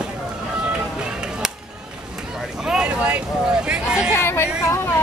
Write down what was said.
That's okay, way to follow up.